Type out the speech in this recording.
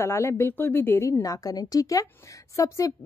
चला लें, बिल्कुल भी देरी ना करें, ठीक है। सबसे